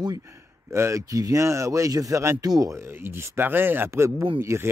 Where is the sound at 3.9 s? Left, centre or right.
Right.